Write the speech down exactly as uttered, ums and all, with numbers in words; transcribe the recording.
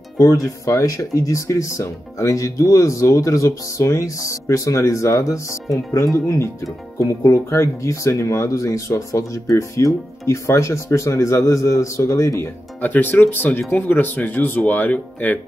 cor de faixa e descrição, além de duas outras opções personalizadas comprando o Nitro, como colocar GIFs animados em sua foto de perfil e faixas personalizadas da sua galeria. A terceira opção de configurações de usuário é